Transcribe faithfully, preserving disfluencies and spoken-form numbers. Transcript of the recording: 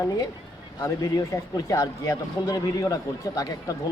নিয়ে আমি ভিডিও শেষ করছি। আর যে এতক্ষণ ধরে ভিডিওটা করছে তাকে একটা।